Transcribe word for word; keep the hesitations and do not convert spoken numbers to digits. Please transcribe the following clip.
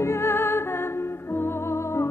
Hear them call.